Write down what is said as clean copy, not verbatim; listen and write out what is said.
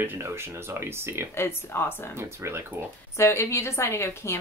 And ocean is all you see. It's awesome. It's really cool. So if you decide to go camping,